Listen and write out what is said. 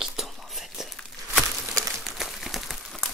Qui tombe en fait.